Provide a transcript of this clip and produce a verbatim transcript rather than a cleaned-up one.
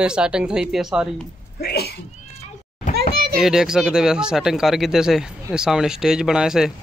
Setting थई पई सारी। ये देख सकते हो सेटिंग कर कीते से, सामने स्टेज बनाए से।